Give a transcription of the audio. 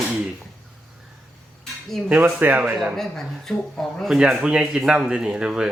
อีก อิ่ม นี่ว่าแซ่ไว้นั่น ออกเลยบัดนี้สุออกเลย คุณยานผู้ใหญ่กินน้ำเดี๋ยวนี้เด้อเบิ่ง